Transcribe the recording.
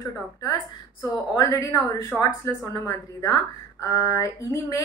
Doctors. So already நான் ஒரு ஷார்ட்ஸில் சொன்ன மாதிரி தான், இனிமே.